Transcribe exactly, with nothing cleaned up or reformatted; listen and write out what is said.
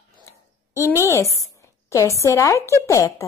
Inês quer ser arquiteta.